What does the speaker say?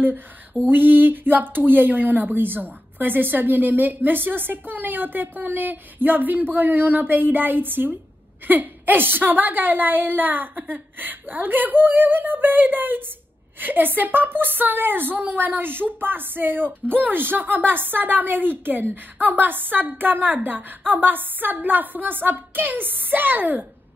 Wi, yo ap touye Yonyon nan prizon an. Frè e sè byeneme, mesye yo se konnen yo te konnen yo ap vin pran Yonyon nan peyi Dayiti wi. E jan bagay la ye la, pral gen kouri wi nan peyi Dayiti. E se pa pou san rezon nou wè nan jou pase yo, gon jan anbasad amerikèn, anbasad Kanada, anbasad Lafrans ap cancel.